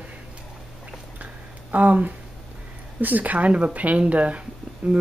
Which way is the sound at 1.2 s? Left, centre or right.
Right.